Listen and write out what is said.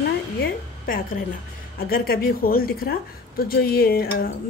ये पैक रहना। अगर कभी होल दिख रहा तो जो ये।